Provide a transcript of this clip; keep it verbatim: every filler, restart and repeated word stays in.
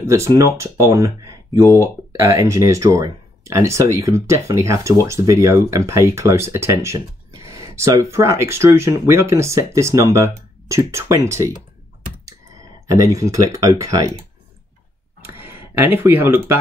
That's not on your uh, engineer's drawing. And it's so that you can definitely have to watch the video and pay close attention. So for our extrusion, we are gonna set this number to twenty, and then you can click okay. And if we have a look back,